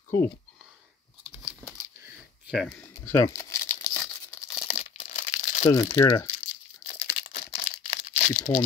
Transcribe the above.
Cool. Okay, so doesn't appear to be pulling.